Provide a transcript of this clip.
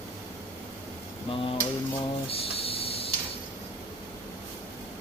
Mga almost.